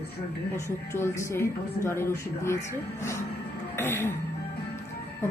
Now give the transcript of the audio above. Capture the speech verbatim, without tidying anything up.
ওষুধ চলছে, জ্বরের ওষুধ দিয়েছে।